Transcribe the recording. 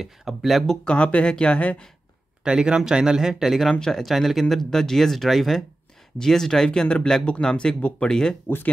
अब black book कहाँ पे है, क्या है, टेलीग्राम चैनल है, टेलीग्राम चैनल के अंदर the GS drive है, GS drive के अंदर ब्लैक बुक नाम से एक बुक पड़ी है, उसके।